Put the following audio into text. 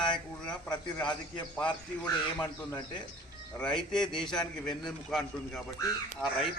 నాయకుడుగా ప్రతి రాజకీయ పార్టీ కూడా ఏమంటుందంటే రైతే దేశానికి వెన్నెముక అంటుంది. కాబట్టి ఆ రైతు.